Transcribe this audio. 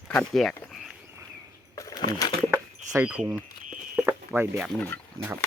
คัดแยก นี่ ใส่ถุง ไว้แบบนี้นะครับ